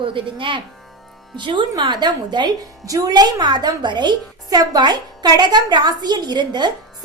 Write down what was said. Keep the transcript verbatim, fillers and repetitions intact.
போகுதுங்க. ஜூன் மாதம் முதல் ஜூலை மாதம் வரை செவ்வாய் கடகம் ராசியில் இருந்து.